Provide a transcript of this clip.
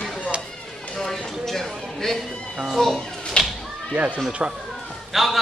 On our YouTube channel, okay? So, Yeah, it's in the truck.